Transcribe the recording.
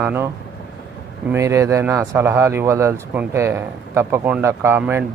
మీరు ఏదైనా సలహాలు ఇవ్వదలుచుకుంటే తప్పకుండా కామెంట్.